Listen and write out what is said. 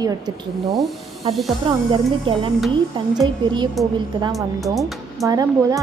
எடுத்துகிட்டு இருந்தோம். அதுக்கப்புறம் அங்கேருந்து கிளம்பி தஞ்சை பெரிய கோவிலுக்கு தான் வந்தோம். வரும்போது.